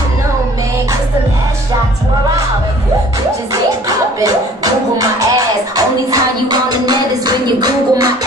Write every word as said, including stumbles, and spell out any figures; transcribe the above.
No man, get some ass shots, we're out. Bitches ain't poppin', Google my ass. Only time you on the net is when you Google my.